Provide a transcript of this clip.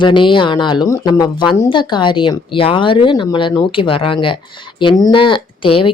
ஆனாலும் நம்ம வந்த காரியம், யார் நம்மளை நோக்கி வர்றாங்க, என்ன தேவை.